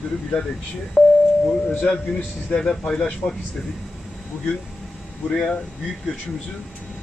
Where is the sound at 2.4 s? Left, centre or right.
Centre.